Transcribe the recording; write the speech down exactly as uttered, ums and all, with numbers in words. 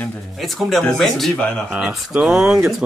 Jetzt kommt der Moment. Das ist wie Weihnachten. Achtung, jetzt.